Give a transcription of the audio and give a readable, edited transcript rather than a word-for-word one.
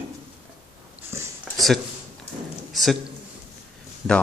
Sit. Sit. Down.